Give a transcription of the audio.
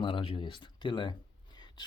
Na razie jest tyle.